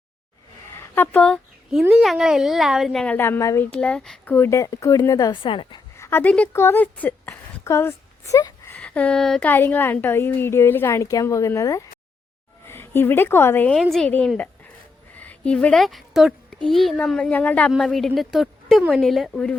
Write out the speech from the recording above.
അപ്പോൾ ഇന്ന് ഞങ്ങളെല്ലാവരും ഞങ്ങളുടെ അമ്മ വീട്ടിൽ കൂടുന്ന ദിവസമാണ്. അതിന്റെ കുറച്ച് കുറച്ച് കാര്യങ്ങളാണ് കേട്ടോ ഈ വീഡിയോയിൽ കാണിക്കാൻ പോകുന്നത്. ഇവിടെ കുറേ ചെടിയുണ്ട്. ഇവിടെ ഞങ്ങളുടെ അമ്മ വീടിന്റെ തൊട്ട് മുന്നിൽ ഒരു